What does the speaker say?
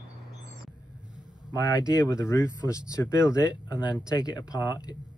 My idea with the roof was to build it and then take it apart.